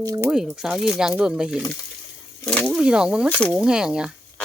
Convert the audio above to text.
ย ลูกสาวยืนอย่างโดนบ่เห็น โอ้ย พี่น้องเบิ่งมันสูงแฮงอะ